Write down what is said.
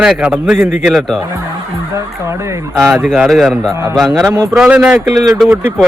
കടന്ന് ചിന്തിക്കല്ലോ. ആ, അത് കാട് കയറണ്ട. അപ്പൊ അങ്ങനെ മൂപ്പറാളെ നാക്കിൽ ലഡു പൊട്ടി.